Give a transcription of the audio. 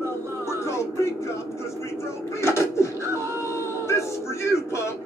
We're called Beat Cop because we throw beats. This is for you, punk.